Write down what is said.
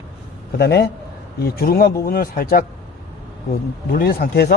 그 다음에 이 주름관 부분을 살짝 눌리는 상태에서.